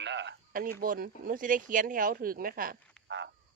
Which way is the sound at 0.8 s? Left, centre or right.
Right.